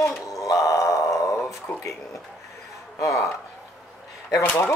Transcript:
Love cooking. Alright. Everyone's like,